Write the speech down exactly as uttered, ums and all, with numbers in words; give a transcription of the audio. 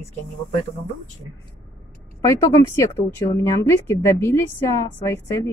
Они его по итогам выучили? По итогам все, кто учил у меня английский, добились а, своих целей.